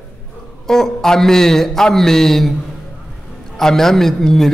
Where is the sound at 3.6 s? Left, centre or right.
Centre.